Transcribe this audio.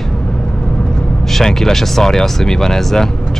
Senki le se szarja azt, hogy mi van ezzel.